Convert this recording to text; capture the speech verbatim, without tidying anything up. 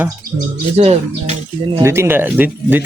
এই যে কি জানি। দুই তিনটা, দুই দুই।